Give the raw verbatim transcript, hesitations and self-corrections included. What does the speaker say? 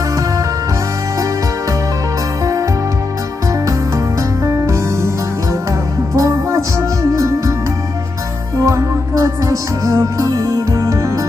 你的梦半醒，我阁再想起你。